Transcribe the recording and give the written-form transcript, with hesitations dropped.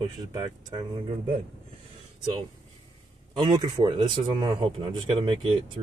Pushes back the time when I go to bed. So I'm looking for it. This is I'm hoping. I just got to make it through.